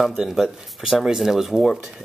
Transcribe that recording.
Something, but for some reason it was warped.